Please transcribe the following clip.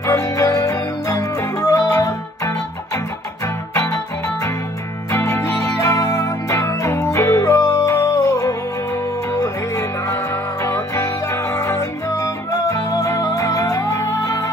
On the unknown road, the unknown road, hey now, the unknown road.